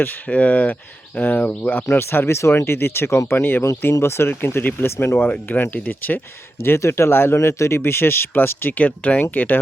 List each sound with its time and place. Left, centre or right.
0.0 s speech: centre